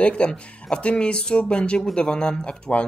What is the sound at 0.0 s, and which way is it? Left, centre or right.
Speech, left.